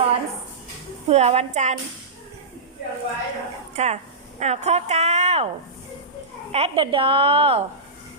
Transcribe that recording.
อนเผื่อวันจันทร์ ค่ะข้อ 9 At the door.